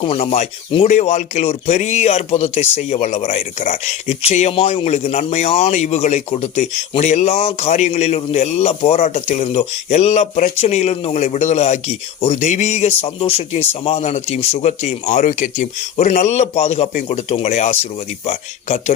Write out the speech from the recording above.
வண்ணமாய் உங்களுடைய வாழ்க்கையில் ஒரு பெரிய அற்புதத்தை செய்ய வல்லவராயிருக்கிறார். நிச்சயமாய் உங்களுக்கு நன்மையான ஈவுகளை கொடுத்து உங்களுடைய எல்லா காரியங்களிலிருந்து, எல்லா போராட்டத்திலிருந்தோ, எல்லா பிரச்சனையிலிருந்தும் உங்களை விடுதலை ஆக்கி ஒரு தெய்வீக சந்தோஷத்தையும் சமாதானத்தையும் சுகத்தையும் ஆரோக்கியத்தையும் ஒரு நல்ல பாதுகாப்பையும் கொடுத்து உங்களை ஆசீர்வதிப்பார். கர்த்தர்.